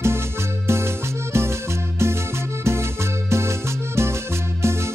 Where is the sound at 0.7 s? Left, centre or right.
Right.